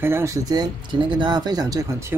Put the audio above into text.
开箱时间，今天跟大家分享这款天。